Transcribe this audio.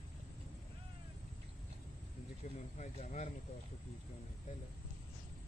নিজেকে মনে হয় যে আমার মতো অসুখী কেউ নেই, তাই না?